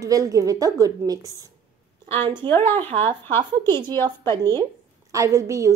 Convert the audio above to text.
We'll give it a good mix. And here I have half a kg of paneer. I will be